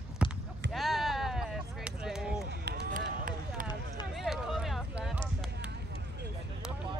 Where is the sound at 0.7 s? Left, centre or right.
Centre.